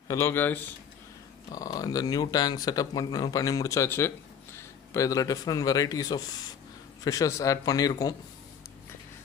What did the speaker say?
Hello guys, இந்த new tank setup பண்ணி முடிச்சாச்சு. இப்போ இதில் different varieties of fishes add பண்ணியிருக்கோம்.